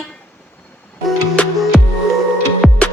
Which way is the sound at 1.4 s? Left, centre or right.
Centre.